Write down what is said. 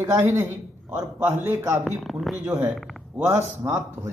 ही नहीं और पहले का भी पुण्य जो है वह समाप्त हो।